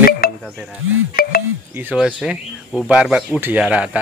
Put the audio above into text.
का मन कर दे रहा था, इस वजह से वो बार बार उठ जा रहा था।